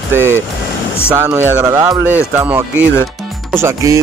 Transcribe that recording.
Sano y agradable. Estamos aquí.